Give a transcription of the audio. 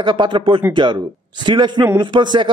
పాత్ర పోషించారు. శ్రీలక్ష్మి మున్సిపల్ శాఖ.